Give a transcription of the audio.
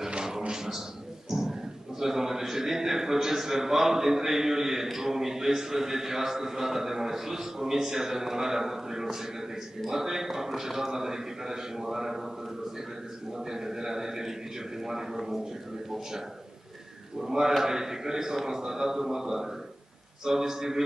Vă mulțumesc. Mulțumesc, domnule președinte. Proces verbal din 3 iulie 2012, astăzi, data de mai sus, Comisia de Numărare a Voturilor Secrete Exprimate a procedat la verificarea și numărarea voturilor secrete exprimate în vederea alegerii viceprimarilor municipiului Focșani. Urmare a verificării s-au constatat următoarele. S-au distribuit